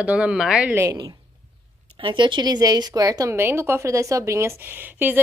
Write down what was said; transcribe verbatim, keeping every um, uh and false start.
Dona Marlene. Aqui eu utilizei o square também do cofre das sobrinhas. Fiz